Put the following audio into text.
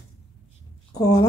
Cola.